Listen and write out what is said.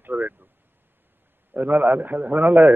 வேண்டும். அதனால.